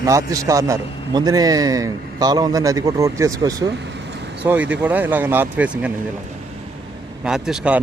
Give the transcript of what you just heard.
North east corner ముందునే తాళం ఉందండి, అది కూడా రోడ్ చేసుకోవచ్చు. సో ఇది కూడా ఇలాగ నార్త్ ఫేసింగ్ అనేది ఇలాగ north east corner.